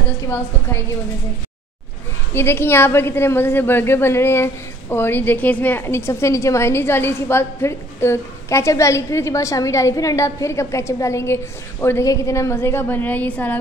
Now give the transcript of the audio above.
उसके बाद उसको खाएंगे मज़े से। ये देखिए यहाँ पर कितने मज़े से बर्गर बन रहे हैं। और ये देखिए इसमें सबसे नीचे मायोनीज डाली, इसके बाद फिर केचप डाली, फिर उसके बाद शामी डाली, फिर अंडा, फिर कब केचप डालेंगे। और देखिए कितना मज़े का बन रहा है ये सारा।